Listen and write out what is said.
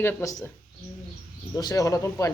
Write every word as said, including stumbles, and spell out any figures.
निघत नसतं, दुसऱ्या होलातून पाणी.